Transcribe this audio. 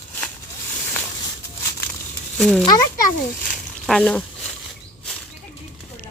আরেকটা আছে। আনো।